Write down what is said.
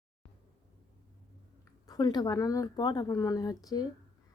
ফুলটা বানানোর পর আমার মনে হচ্ছে।